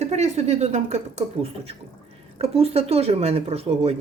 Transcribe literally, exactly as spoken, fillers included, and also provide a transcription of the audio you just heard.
Тепер я сюди додам капусточку. Капуста теж в мене прошлогодня.